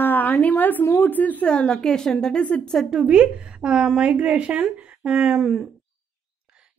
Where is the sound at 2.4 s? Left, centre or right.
Left.